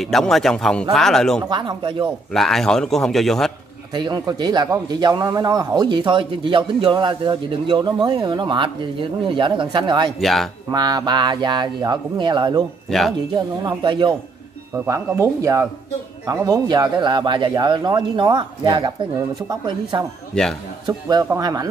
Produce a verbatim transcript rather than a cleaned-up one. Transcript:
Đóng ở trong phòng khóa lại luôn. Nó khóa nó không cho vô. Là ai hỏi nó cũng không cho vô hết. Thì con chỉ là có chị dâu nó mới nói hỏi gì thôi, chị dâu tính vô nó là thôi chị đừng vô, nó mới nó mệt, cũng như vợ nó gần sanh rồi. Dạ. Mà bà già vợ cũng nghe lời luôn. Dạ. Nói gì chứ nó không cho vô. Rồi khoảng có bốn giờ, khoảng có bốn giờ cái là bà già vợ nó với nó ra dạ. gặp cái người mà xúc ốc ở dưới sông. Dạ. Xúc con hai mảnh.